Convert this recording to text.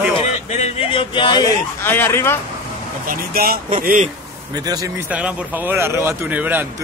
Ver el vídeo que hay ahí arriba. Campanita. Meteros en mi Instagram, por favor, @tunebran.